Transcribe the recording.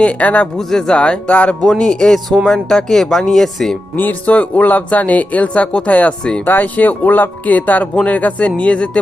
Anna বুঝে যায় তার বোনই এই সোম্যানটাকে বানিয়েছে। নিশ্চয় ওলাফ জানে এলসা কোথায় আছে, তাই সে ওলাফকে তার বোনের কাছে নিয়ে যেতে।